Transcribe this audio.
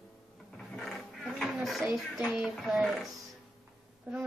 Put him in a safety place. Put him.